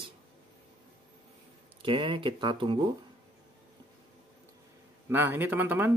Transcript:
Oke, kita tunggu. Nah, ini teman-teman,